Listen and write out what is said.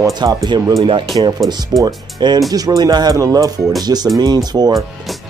On top of him really not caring for the sport and just really not having a love for it. It's just a means for